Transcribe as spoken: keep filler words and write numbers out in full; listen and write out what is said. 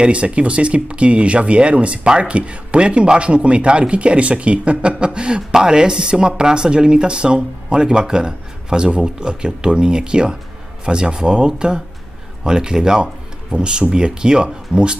Era isso aqui? Vocês que, que já vieram nesse parque, põe aqui embaixo no comentário o que que era isso aqui. Parece ser uma praça de alimentação. Olha que bacana. Fazer o aqui o torninho aqui, ó. Fazer a volta. Olha que legal. Vamos subir aqui, ó. Mostrar.